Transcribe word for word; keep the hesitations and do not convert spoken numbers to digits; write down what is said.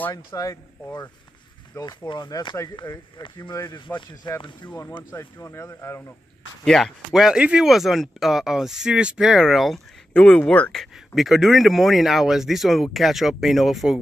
One side, or those four on that side uh, accumulate as much as having two on one side, two on the other. I don't know. Yeah. Well, if it was on uh, on series parallel, it will work because during the morning hours, this one will catch up, you know, for.